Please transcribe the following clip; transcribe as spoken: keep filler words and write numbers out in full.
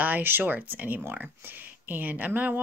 Buy shorts anymore. And I'm not